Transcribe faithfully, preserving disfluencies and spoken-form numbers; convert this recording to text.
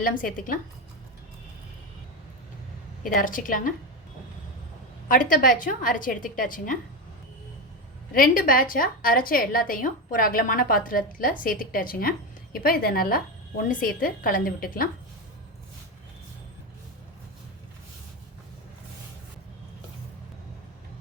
வெல்லம் சேர்த்துக்கலாம். இதை அரைச்சிக்கலாங்க. அடுத்த பேட்சும் அரைச்சி எடுத்துக்கிட்டாச்சுங்க. ரெண்டு பேட்சாக அரைச்ச எல்லாத்தையும் ஒரு அகலமான பாத்திரத்தில் சேர்த்துக்கிட்டாச்சுங்க. இப்போ இதை நல்லா ஒன்று சேர்த்து கலந்து விட்டுக்கலாம்.